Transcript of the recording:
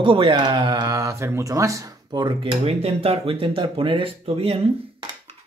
Tampoco voy a hacer mucho más, porque voy a intentar poner esto bien.